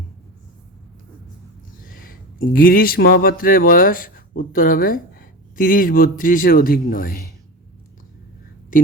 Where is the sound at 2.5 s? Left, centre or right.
Left.